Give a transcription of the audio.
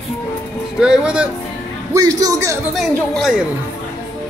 Stay with it. We still got an angel lion.